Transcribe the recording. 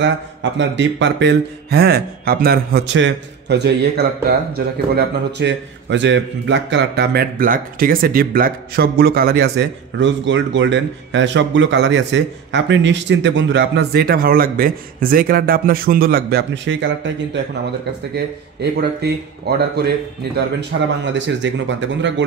আপনার deep purple, হ্যাঁ, আপনার হচ্ছে ওই যে ইয়ে কালারটা যেটাকে বলে আপনার হচ্ছে ওই যে ব্ল্যাক কালারটা, ম্যাট ব্ল্যাক, ঠিক আছে, ডিপ ব্ল্যাক, সবগুলো কালারই আছে, rose gold, golden, হ্যাঁ, সবগুলো কালারই আছে। আপনি নিশ্চিন্তে বন্ধুরা আপনার যেটা ভালো লাগবে, যে কালারটা আপনার সুন্দর লাগবে, আপনি সেই কালারটাই কিন্তু এখন আমাদের কাছ থেকে এই প্রোডাক্টটি অর্ডার করে নিতে পারবেন সারা বাংলাদেশের যে কোনো প্রান্তে। বন্ধুরা।